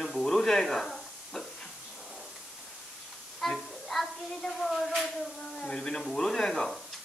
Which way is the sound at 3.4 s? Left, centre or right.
Centre.